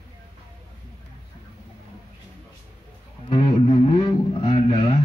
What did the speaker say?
Kalau dulu adalah